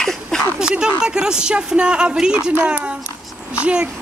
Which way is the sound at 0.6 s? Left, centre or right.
Centre.